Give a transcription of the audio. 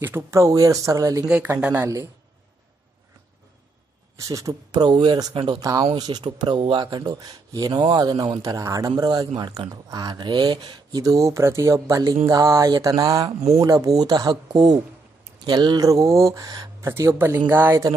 ಇಷ್ಟುಪ್ರ ಹೂವು ಏರಿಸ್ತಾರಲ್ಲ ಲಿಂಗೈಕ್ಯ ಕಂಡನ ಅಲ್ಲಿ, ಇಷ್ಟಿಷ್ಟುಪ್ರ ಹೂವು ಏರಿಸ್ಕೊಂಡು ತಾವು ಇಷ್ಟಿಷ್ಟುಪ್ರ ಹೂವು ಹಾಕೊಂಡು ಏನೋ ಅದನ್ನು ಒಂಥರ ಆಡಂಬರವಾಗಿ ಮಾಡ್ಕೊಂಡ್ರು. ಆದರೆ ಇದು ಪ್ರತಿಯೊಬ್ಬ ಲಿಂಗಾಯತನ ಮೂಲಭೂತ ಹಕ್ಕು. ಎಲ್ರಿಗೂ ಪ್ರತಿಯೊಬ್ಬ ಲಿಂಗಾಯತನ.